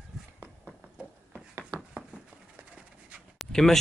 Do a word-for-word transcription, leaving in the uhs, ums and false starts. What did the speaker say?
كما.